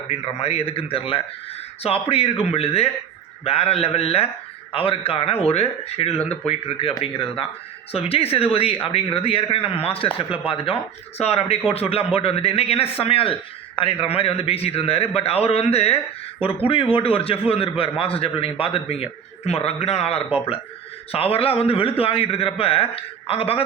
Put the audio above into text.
அப்படின்ற மாதிரி எதுக்குன்னு தெரில. ஸோ அப்படி இருக்கும் பொழுது வேறு லெவலில் அவருக்கான ஒரு ஷெடியூல் வந்து போயிட்டுருக்கு அப்படிங்கிறது தான். ஸோ விஜய் சேதுபதி அப்படிங்கிறது ஏற்கனவே நம்ம மாஸ்டர் ஷெஃப்பில் பார்த்துட்டோம். ஸோ அவர் அப்படியே கோட் சூட்லாம் போட்டு வந்துட்டு இன்றைக்கி என்ன சமையல் அப்படின்ற மாதிரி வந்து பேசிகிட்டு இருந்தார். பட் அவர் வந்து ஒரு குடுமி போட்டு ஒரு செஃப் வந்திருப்பார் மாஸ்டர் செஃப்பில், நீங்கள் பார்த்துருப்பீங்க, சும்மா ரக்குனா ஆளாக இருப்பாப்புல. ஸோ அவர்லாம் வந்து வெளுத்து வாங்கிட்டு இருக்கிறப்ப அங்கே பக்கத்தில்.